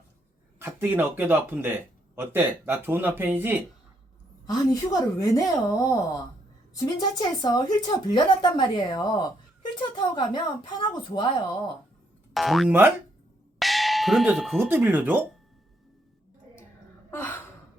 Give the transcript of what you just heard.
가뜩이나 어깨도 아픈데 어때? 나 좋은 남편이지? 아니, 휴가를 왜 내요? 주민자치에서 휠체어 빌려놨단 말이에요. 휠체어 타고 가면 편하고 좋아요. 정말? 그런 데서 그것도 빌려줘?